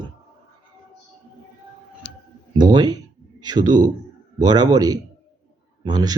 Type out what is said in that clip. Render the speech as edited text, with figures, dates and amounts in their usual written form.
বই শুধু বরাবরই মানুষের।